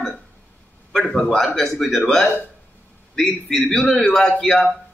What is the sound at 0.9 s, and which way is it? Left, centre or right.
A man's voice, centre.